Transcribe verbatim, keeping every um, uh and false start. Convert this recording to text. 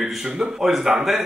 düşündüm. O yüzden de